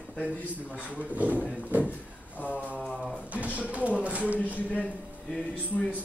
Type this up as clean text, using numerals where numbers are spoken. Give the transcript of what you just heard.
Та дійсним на сьогоднішній день. Більше того, на сьогоднішній день існує.